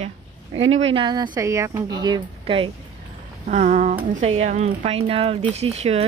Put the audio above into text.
Anyway, na sa iya akong give kay unsa iyang final decision.